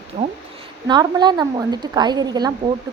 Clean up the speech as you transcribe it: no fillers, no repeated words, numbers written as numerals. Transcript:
நார்மலாக நம்ம வந்துட்டு காய்கறிகள்லாம் போட்டு.